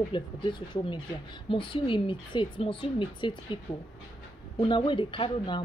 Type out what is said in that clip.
Problem for this social media. Must you imitate? Must you imitate people? Una wey dey carry una.